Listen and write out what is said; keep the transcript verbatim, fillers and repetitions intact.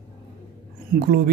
Globin.